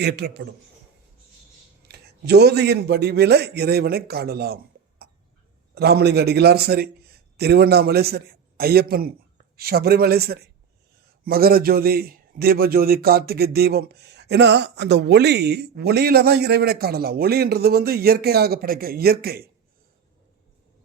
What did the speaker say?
ஏற்றப்படும். ஜோதியின் வடிவில இறைவனை காணலாம். ராமலிங்க அடிகளார் சரி, திருவண்ணாமலை சரி, ஐயப்பன் சபரிமலை சரி, மகர ஜோதி, தீப ஜோதி, கார்த்திகை தீபம். ஏன்னா அந்த ஒளியில தான் இறைவனை காணலாம். ஒளின்றது வந்து இயற்கையாக படைக்க இயற்கை.